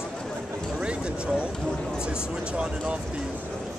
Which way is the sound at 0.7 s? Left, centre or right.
Right.